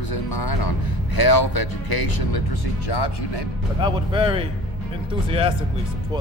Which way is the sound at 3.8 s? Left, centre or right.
Centre.